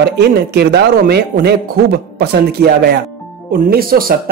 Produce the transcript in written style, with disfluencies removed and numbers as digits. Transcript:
और इन किरदारों में उन्हें खूब पसंद किया गया। 1957